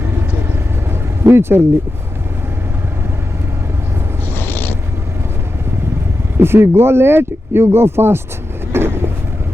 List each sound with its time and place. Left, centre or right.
1.2 s speech: right
4.4 s a sound: left
6.4 s speech: right
8.7 s vehicle: right